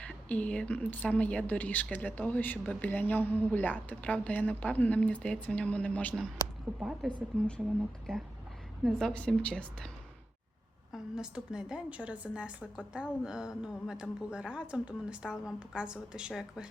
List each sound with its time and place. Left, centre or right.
0.0 s a woman's voice: centre
7.0 s a woman's voice: centre
10.9 s a woman's voice: centre